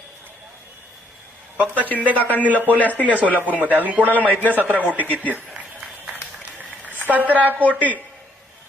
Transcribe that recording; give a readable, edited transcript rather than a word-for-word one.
फक्त शिंदे काकांनी लपवले असतील या सोलापूरमध्ये, अजून कोणाला माहित नाही 17 कोटी किती आहेत. 17 कोटी.